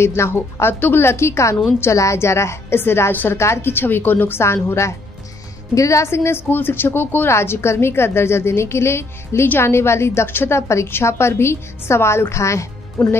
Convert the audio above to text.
संवेदना हो और तुगलकी कानून चलाया जा रहा है। इससे राज्य सरकार की छवि को नुकसान हो रहा है। गिरिराज सिंह ने स्कूल शिक्षकों को राज्यकर्मी का दर्जा देने के लिए ली जाने वाली दक्षता परीक्षा पर भी सवाल उठाए हैं। उन्होंने